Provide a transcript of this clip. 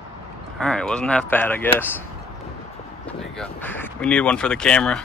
All right, wasn't half bad, I guess. There you go. We need one for the camera.